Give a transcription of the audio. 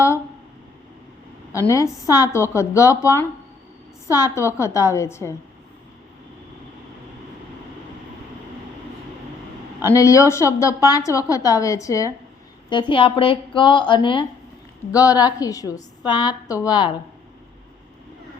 અને 7 વખત. ગ પણ 7 વખત આવે છે. અને લ્યો શબ્દ 5 વખત આવે છે, તેથી આપણે ક અને ગ રાખીશું 7 વાર.